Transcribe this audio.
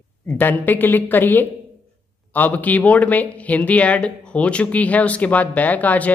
Done पे click करिए। अब कीबोर्ड में हिंदी ऐड हो चुकी है। उसके बाद बैक आ जाइए।